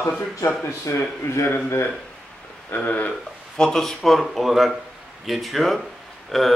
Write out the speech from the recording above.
Atatürk Caddesi üzerinde fotospor olarak geçiyor.